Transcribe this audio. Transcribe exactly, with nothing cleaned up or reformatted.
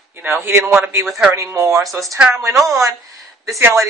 You know, he didn't want to be with her anymore. So as time went on, this young lady